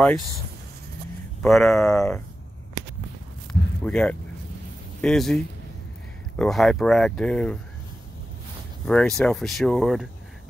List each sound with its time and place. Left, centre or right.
1.4 s speech: centre
3.8 s speech: centre
8.8 s speech: centre